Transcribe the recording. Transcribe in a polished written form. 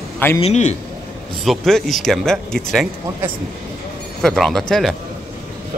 Ein Menü. Suppe, İşkembe, Getränk und Essen. Für 300 TL.